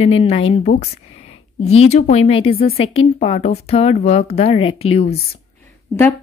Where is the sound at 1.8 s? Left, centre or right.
Left.